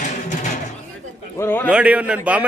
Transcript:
ನೋಡಿ, ನನ್ನ ಬಾಮ.